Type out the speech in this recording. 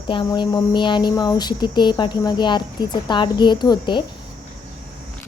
त्यामुळे मम्मी आणि मावशी तिथे पाठीमागे आरतीचं ताट घेत होते.